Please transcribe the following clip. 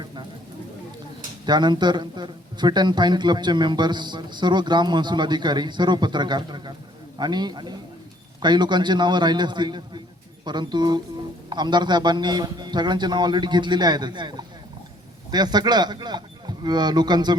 त्यानंतर fit and fine क्लबचे members, सर्व ग्राम महसूल अधिकारी, सर्व पत्रकार आणि काही लोकांचे नावं राहिले असतील, परंतु आमदार साहेबांनी सगळ्यांचे नाव ऑलरेडी घेतलेले आहेतच. त्या सगळं लोकांचं.